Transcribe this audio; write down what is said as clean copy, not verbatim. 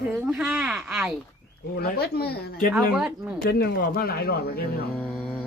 ถึง5ไอ โอ้ เอาเบิดมือน่ะ 71 เอาเบิดมือ 71ออกมาหลายรอบแล้วเนี่ยพี่น้อง